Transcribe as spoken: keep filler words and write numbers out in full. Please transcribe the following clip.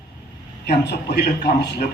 हे आमचं पहिलं काम असलं.